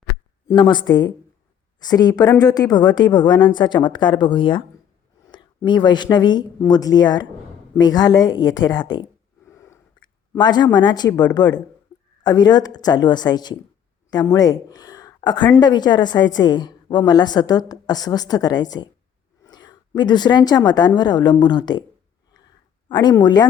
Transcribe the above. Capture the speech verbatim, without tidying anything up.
नमस्ते. श्री परमज्योती भगवती भगवानांचा चमत्कार बघूया. मी वैष्णवी मुदलियार, मेघालय येथे राहते. माझ्या मनाची बडबड अविरत चालू असायची, त्यामुळे अखंड विचार असायचे व मला सतत अस्वस्थ करायचे. मी दुसऱ्यांच्या मतांवर अवलंबून होते आणि मूल्यांकन.